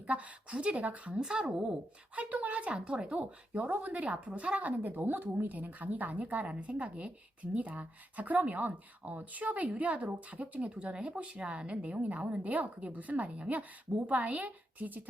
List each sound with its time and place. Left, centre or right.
0.1 s speech: right
1.2 s speech: centre
2.1 s a woman's voice: right